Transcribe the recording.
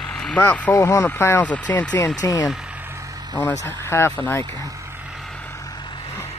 About 400 pounds of 10-10-10 on this half an acre.